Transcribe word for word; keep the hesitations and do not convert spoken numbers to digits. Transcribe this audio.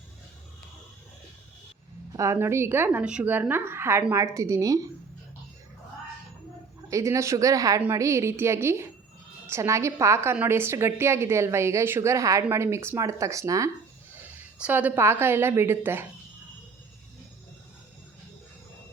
ನೋಡಿ, ಈಗ ನಾನು ಶುಗರ್ನ ಆ್ಯಡ್ ಮಾಡ್ತಿದ್ದೀನಿ. ಇದನ್ನು ಶುಗರ್ ಆ್ಯಡ್ ಮಾಡಿ ಈ ರೀತಿಯಾಗಿ ಚೆನ್ನಾಗಿ ಪಾಕ ನೋಡಿ ಎಷ್ಟು ಗಟ್ಟಿಯಾಗಿದೆ ಅಲ್ವಾ. ಈಗ ಈ ಶುಗರ್ ಆ್ಯಡ್ ಮಾಡಿ ಮಿಕ್ಸ್ ಮಾಡಿದ ತಕ್ಷಣ ಸೊ ಅದು ಪಾಕ ಎಲ್ಲ ಬಿಡುತ್ತೆ.